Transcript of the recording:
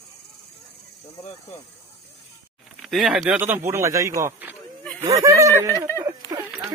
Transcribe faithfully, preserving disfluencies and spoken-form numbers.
Tini hai dina joto budung laijak iko.